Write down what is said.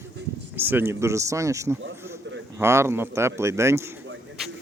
Сьогодні дуже сонячно, гарно, теплий день.